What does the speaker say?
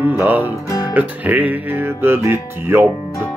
Ett hederligt jobb.